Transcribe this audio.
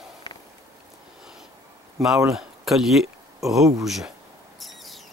Mâle collier rouge.